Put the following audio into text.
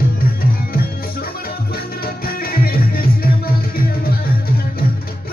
څومره خوند راکوي د سلیمان خېل وطن.